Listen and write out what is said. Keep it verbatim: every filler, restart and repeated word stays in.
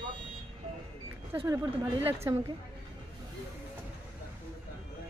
চশমাটা পরতে ভালোই লাগছে আমাকে।